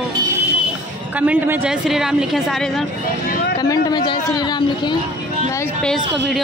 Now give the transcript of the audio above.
Comment में जय श्री राम लिखें सारे जन, कमेंट में जय श्री राम लिखें। गाइस पेज को वीडियो।